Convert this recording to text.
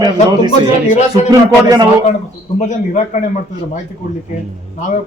ವಿರೋಧಿಸಿ ಸುಪ್ರೀಂ ಕೋರ್ಟ್ಗೆ ನಾವು ತುಂಬಾ ಜನ ನಿರಾಕರಣೆ ಮಾಡ್ತಿದ್ರು ಮಾಹಿತಿ ಕೊಡ್ಲಿಕ್ಕೆ. ನಾವೇ.